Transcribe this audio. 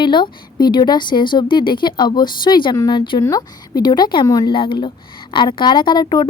ভিডিওটা শেষ অবধি দেখে অবশ্যই জানানোর জন্য ভিডিওটা কেমন লাগলো। আর কারা কারা টোট।